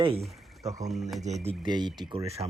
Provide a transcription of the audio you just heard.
এই তখন এই যে এদিক দিয়ে ইটি করে সামনে।